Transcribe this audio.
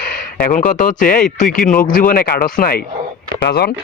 এখন কথা হচ্ছে, এই তুই কি নখ জীবনে কাটস নাই রাজন?